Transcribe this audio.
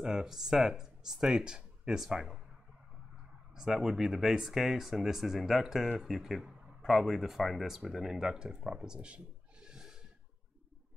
Of set state is final. So that would be the base case, and this is inductive. You could probably define this with an inductive proposition.